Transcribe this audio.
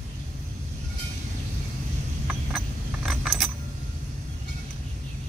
(no speech)